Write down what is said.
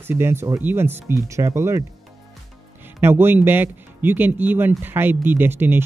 Accidents, or even speed trap alert. Now going back, you can even type the destination.